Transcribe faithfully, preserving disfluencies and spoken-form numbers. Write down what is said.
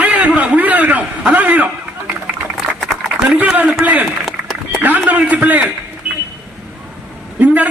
இருக்கக்கூடாது, உயிரா இருக்கணும். அதான் வீரம். இந்த நிக்கிற அந்த பிள்ளைகள், நாம் தமிழர் கட்சி பிள்ளைகள் இந்த.